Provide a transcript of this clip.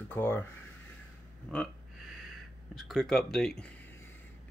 The car. But just a quick update.